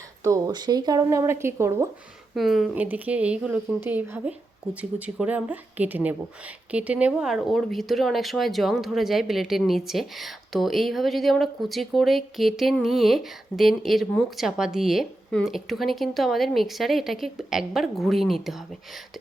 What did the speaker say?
তো সেই কারণে আমরা কি করব, এদিকে এইগুলো কিন্তু এইভাবে কুচি কুচি করে আমরা কেটে নেব। আর ওর ভিতরে অনেক সময় জং ধরে যায় প্লেটের নিচে, তো এইভাবে যদি আমরা কুচি করে কেটে নিয়ে দেন এর মুখ চাপা দিয়ে একটুখানি কিন্তু আমাদের মিক্সারে এটাকে একবার ঘুরিয়ে নিতে হবে। তো।